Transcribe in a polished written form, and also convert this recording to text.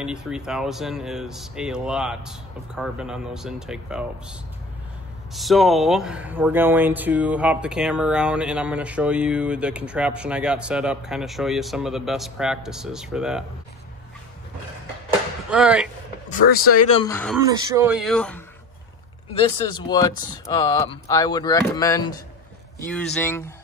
93,000 is a lot of carbon on those intake valves. So we're going to hop the camera around and I'm going to show you the contraption I got set up, kind of show you some of the best practices for that. All right, first item I'm going to show you. This is what I would recommend using.